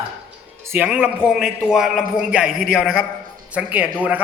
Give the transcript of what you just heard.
เสียงลำโพงในตัวลำโพงใหญ่ทีเดียวนะครับ สังเกตดูนะครับ